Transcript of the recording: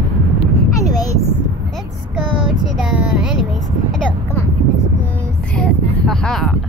Anyways, let's go to the. Anyways, I don't. Come on, let's go. Haha.